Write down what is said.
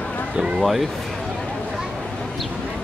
The Life.